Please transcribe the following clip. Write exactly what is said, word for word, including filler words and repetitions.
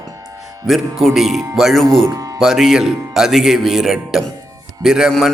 Virkudi Vazhuvur Pariyal Athigai Veerattam. Piraman.